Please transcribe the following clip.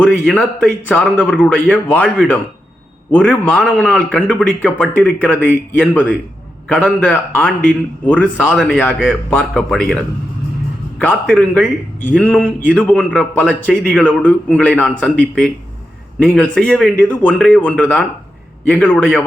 ஒரு இனத்தை சார்ந்தவர்களுடைய வாழ்விடம் ஒரு மாணவனால் கண்டுபிடிக்கப்பட்டிருக்கிறது என்பது கடந்த ஆண்டின் ஒரு சாதனையாக பார்க்கப்படுகிறது. காத்திருங்கள், இன்னும் இதுபோன்ற பல செய்திகளோடு உங்களை நான் சந்திப்பேன். நீங்கள் செய்ய வேண்டியது ஒன்றே ஒன்றுதான். எங்களுடைய